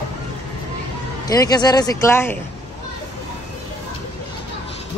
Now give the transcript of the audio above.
Tiene que hacer reciclaje.